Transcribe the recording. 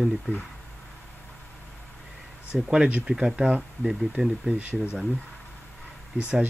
De paye. C'est quoi les duplicata des bulletins de paye, chers amis? Il s'agit